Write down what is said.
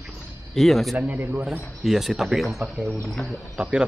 Iya nggak sih? Bilangnya dari luar kan? Iya sih, tapi tempat kayak wudhu juga. Tapi.